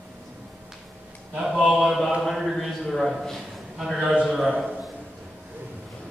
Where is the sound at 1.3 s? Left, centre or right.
Centre.